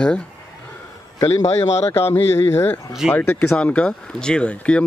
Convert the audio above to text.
है कलीम भाई, हमारा काम ही यही है हाईटेक किसान का जी भाई, कि हम।